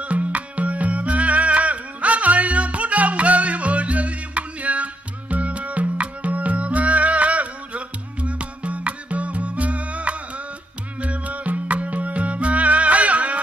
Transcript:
Anọghị ya kụda bụ Igbo jere ikwu nne ya.